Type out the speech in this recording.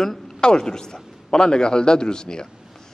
ئەوەش دروستە، بەڵام لەگەڵ هەلدا دروست نییە.